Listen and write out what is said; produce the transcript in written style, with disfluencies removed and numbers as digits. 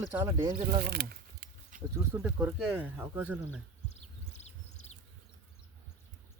చాలా డేంజర్ లాగా ఉన్నాయి. అవి చూస్తుంటే కొరికే అవకాశాలు ఉన్నాయి.